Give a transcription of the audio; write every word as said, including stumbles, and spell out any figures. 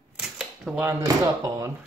to line this up on.